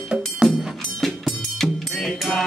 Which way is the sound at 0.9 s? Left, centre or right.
Centre.